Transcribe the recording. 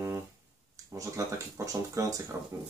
Może dla takich początkujących.